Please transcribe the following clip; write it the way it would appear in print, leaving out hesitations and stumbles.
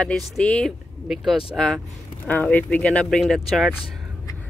Daddy Steve, because if we're gonna bring the church.